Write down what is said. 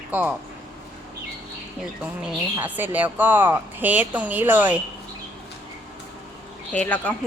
กรอบ อยู่ตรงนี้นะคะ เสร็จแล้วก็ test ตรงนี้เลย test แล้วก็